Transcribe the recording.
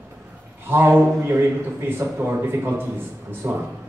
How we are able to face up to our difficulties and so on.